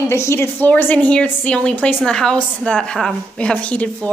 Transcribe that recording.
The heated floors in here. It's the only place in the house that we have heated floors.